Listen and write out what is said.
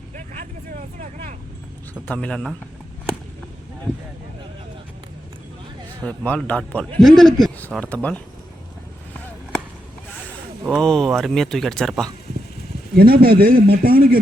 So Tamil அண்ணா. So ball dot ball. எங்களுக்கு. So அடுத்த பால். ஓ, அருமையாக தூக்கி அடிச்சாருப்பா. என்னப்பா அது மட்டானு?